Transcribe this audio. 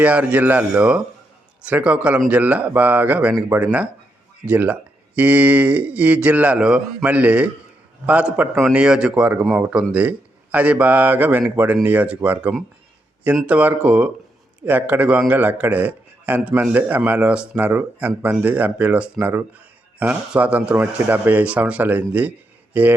6 జిల్లాల్లో శ్రీకాకుళం జిల్లా బాగా వెనుకబడిన జిల్లా. ఈ జిల్లాలో మళ్ళీ పాతపట్నం నియోజకవర్గం ఒకటి ఉంది. అది బాగా వెనుకబడిన నియోజకవర్గం. ఇంతవరకు ఎక్కడి గొంగళి అక్కడే. ఎంతమంది ఎమ్మెల్యే వస్తున్నారు, ఎంతమంది ఎంపీలు వస్తున్నారు. స్వాతంత్రం వచ్చి 75 సంవత్సరాలు అయింది. ఏ.